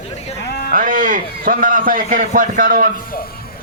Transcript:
आणि सुंदर असा एकेरी पट काढून.